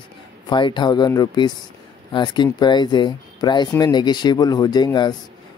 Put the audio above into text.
5000 rupees asking price है, price में negotiable हो जाएगा।